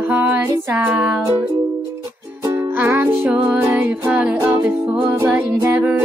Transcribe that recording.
Heart is out. I'm sure you've heard it all before, but you never.